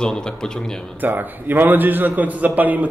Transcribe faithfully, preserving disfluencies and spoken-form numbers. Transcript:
Tak pociągniemy. Tak. I mam nadzieję, że na końcu zapalimy.